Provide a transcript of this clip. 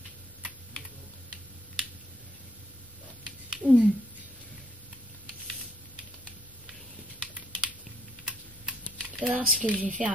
On va voir ce que je vais faire.